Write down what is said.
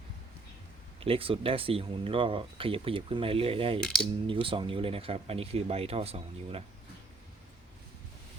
เล็กสุดได้4หุ่นก็ขยับขยับขึ้นมาเรื่อยๆได้เป็นนิ้ว2นิ้วเลยนะครับ อันนี้คือใบท่อ2นิ้วนะ